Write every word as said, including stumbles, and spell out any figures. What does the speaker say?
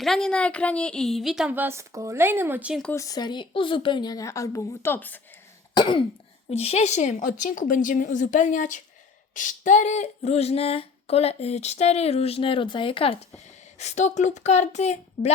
Granie na ekranie i witam Was w kolejnym odcinku z serii uzupełniania albumu Topps. W dzisiejszym odcinku będziemy uzupełniać cztery różne, kole- y, cztery różne rodzaje kart. sto klub karty,